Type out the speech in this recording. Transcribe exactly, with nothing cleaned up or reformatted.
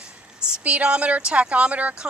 Speedometer, tachometer,